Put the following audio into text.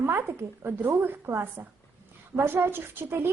Математики у других класах. Бажаючих вчителів.